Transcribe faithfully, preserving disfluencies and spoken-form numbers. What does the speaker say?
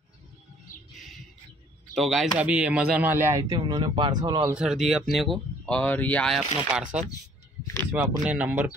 तो गाइस, अभी अमेज़न वाले आए थे, उन्होंने पार्सल वार्सल दिए अपने को और ये आया अपना पार्सल। इसमें अपने नंबर।